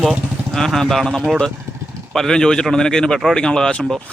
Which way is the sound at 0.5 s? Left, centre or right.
Centre.